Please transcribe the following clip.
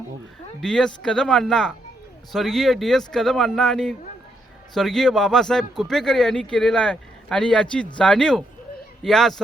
DS Kadam अण्णा, स्वर्गीय DS Kadam अण्णा आणि स्वर्गीय बाबासाहेब कुपेकर यांनी केलेला आहे आणि याची जाणीव या.